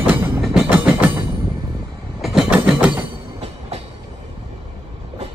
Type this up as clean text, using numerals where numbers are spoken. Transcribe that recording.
(no speech)